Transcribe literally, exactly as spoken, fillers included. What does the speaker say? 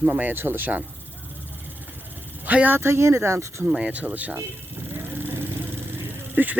Tutunmamaya çalışan, hayata yeniden tutunmaya çalışan, üç.